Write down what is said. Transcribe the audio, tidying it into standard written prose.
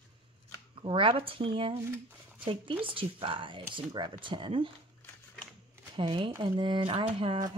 Grab a 10. Take these 2 5s and grab a 10. Okay, and then I have,